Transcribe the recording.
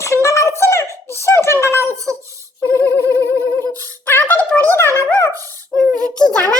ঠান্ডা লাগছে না, ভীষণ ঠান্ডা লাগছে। তাড়াতাড়ি পরিয়ে দাও না গো, কি জ্বালা।